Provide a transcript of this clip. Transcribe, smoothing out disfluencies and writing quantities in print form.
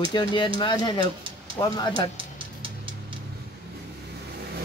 Chơn yên ma ất hên là qua ma ất thật.